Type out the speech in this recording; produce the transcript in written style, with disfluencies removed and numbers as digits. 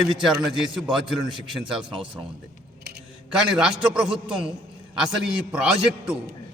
విచారణ చేసి బాధ్యులను శిక్షించాల్సిన అవసరం ఉంది. కానీ రాష్ట్ర ప్రభుత్వం అసలు ఈ ప్రాజెక్టు